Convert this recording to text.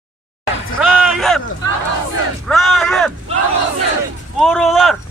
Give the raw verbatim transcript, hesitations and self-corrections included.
Райым! Райым! Уурулар!